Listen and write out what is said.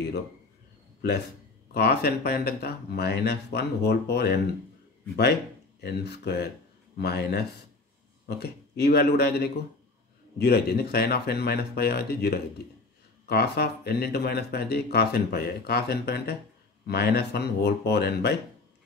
Zero plus cos n pi అంటే ఎంత? Minus one whole power n by n square minus, okay, ఈ value కూడా అయితే నీకు జీరో అవుతుంది. ఎందుకు? Sine of n minus pi అయితే జీరో అవుతుంది. Cos of n into minus pi అయితే cos n pi. Cos n pi అంటే minus one whole power n by.